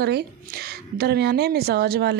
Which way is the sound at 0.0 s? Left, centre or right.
Right.